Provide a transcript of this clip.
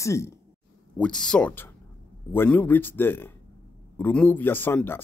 Sea with salt. When you reach there, remove your sandals.